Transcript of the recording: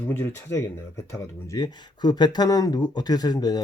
누군지를 찾아야겠네요. 베타가 누군지. 그 베타는 어떻게 찾으면 되냐?